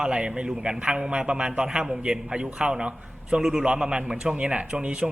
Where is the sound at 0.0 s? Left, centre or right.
Right.